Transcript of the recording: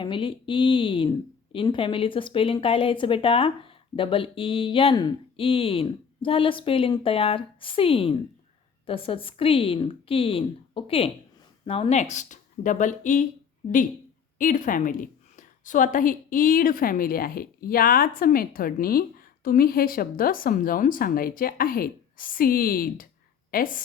Family een. In फॅमिलीचं spelling काय लिहायचं बेटा? EEN, een. झालं स्पेलिंग तयार, सीन. तसंच screen, keen. Okay, now next, EED, eed family. So आता ही ईड फॅमिली आहे. याच मेथडनी तुम्ही हे शब्द समजावून सांगायचे आहेत. Seed, S.